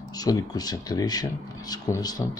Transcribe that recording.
Solute concentration is constant.